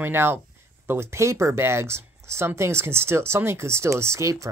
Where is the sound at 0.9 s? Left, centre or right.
Right.